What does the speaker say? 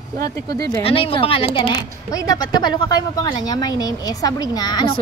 Ate ko, di ba? Ano imo pangalan gani? Uy, dapat kabalo ka kay imo pangalan niya. My name is Sabrina. Ano?